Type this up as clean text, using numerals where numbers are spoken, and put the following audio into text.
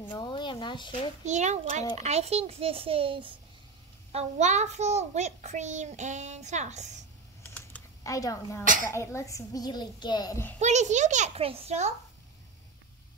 Cannoli, I'm not sure. You know what? I think this is a waffle, whipped cream, and sauce. I don't know, but it looks really good. What did you get, Crystal?